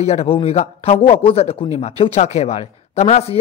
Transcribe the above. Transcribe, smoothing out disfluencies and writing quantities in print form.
သူပုန်တွေက1991ခုနှစ်မှာဖြုတ်ချခဲ့ပါတယ်။သမ္မတစီ